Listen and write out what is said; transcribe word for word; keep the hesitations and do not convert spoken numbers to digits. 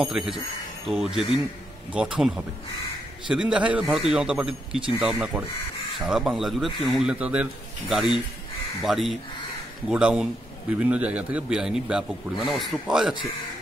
রেখেছে। তো যেদিন গঠন হবে সেদিন দেখা যাবে ভারতীয় জনতা পার্টি কী চিন্তাভাবনা করে। সারা বাংলা জুড়ে তৃণমূল নেতাদের গাড়ি, বাড়ি, গোডাউন, বিভিন্ন জায়গা থেকে বেআইনি ব্যাপক পরিমাণে অস্ত্র পাওয়া যাচ্ছে।